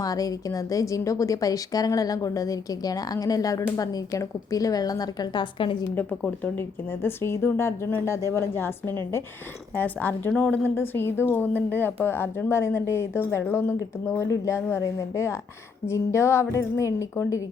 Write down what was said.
മാറിയിരിക്കുന്നത്. ജിൻഡോ പുതിയ പരിഷ്കാരങ്ങളെല്ലാം കൊണ്ടുവന്നിരിക്കുകയാണ്. അങ്ങനെ എല്ലാവരോടും പറഞ്ഞിരിക്കുകയാണ്, കുപ്പിയിൽ വെള്ളം നിറയ്ക്കാനുള്ള ടാസ്ക്കാണ് ജിൻഡോ ഇപ്പോൾ കൊടുത്തുകൊണ്ടിരിക്കുന്നത്. ശ്രീതു ഉണ്ട്, അർജുനുണ്ട്, അതേപോലെ ജാസ്മിൻ ഉണ്ട്. അർജുൻ ഓടുന്നുണ്ട്, ശ്രീതു പോകുന്നുണ്ട്. അപ്പോൾ അർജുൻ പറയുന്നുണ്ട് ഇത് വെള്ളമൊന്നും കിട്ടുന്ന പോലും ഇല്ല എന്ന് പറയുന്നുണ്ട്. ജിൻഡോ അവിടെ ഇരുന്ന് എണ്ണിക്കൊണ്ടിരിക്കുകയാണ്.